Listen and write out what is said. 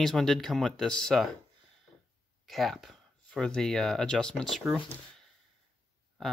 One did come with this cap for the adjustment screw.